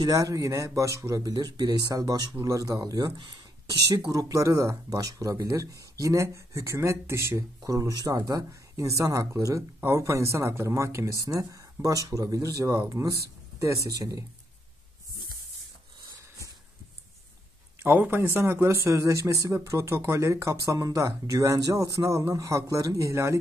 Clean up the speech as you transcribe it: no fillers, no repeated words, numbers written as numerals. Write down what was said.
Kişiler yine başvurabilir. Bireysel başvuruları da alıyor. Kişi grupları da başvurabilir. Yine hükümet dışı kuruluşlar da Avrupa İnsan Hakları Mahkemesi'ne başvurabilir. Cevabımız D seçeneği. Avrupa İnsan Hakları Sözleşmesi ve protokolleri kapsamında güvence altına alınan hakların ihlali.